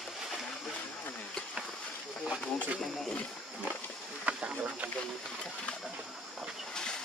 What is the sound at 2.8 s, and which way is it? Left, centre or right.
Speech, centre.